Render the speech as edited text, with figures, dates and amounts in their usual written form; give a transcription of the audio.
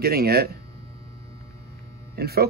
Getting it in focus.